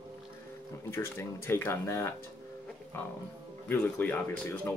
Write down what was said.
Interesting take on that. Musically, obviously, there's no